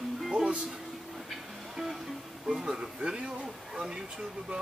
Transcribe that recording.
Wasn't it a video on YouTube about?